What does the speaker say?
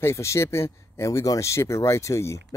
Pay for shipping, and we're going to ship it right to you.